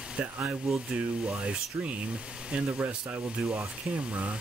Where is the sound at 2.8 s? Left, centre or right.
Right.